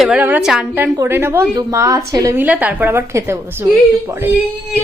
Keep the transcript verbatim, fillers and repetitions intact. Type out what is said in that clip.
এবার আমরা চান টান করে নেবো দু মা ছেলে মিলে, তারপর আবার খেতে বসবো একটু পরে।